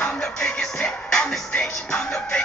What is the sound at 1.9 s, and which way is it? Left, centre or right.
Music, centre.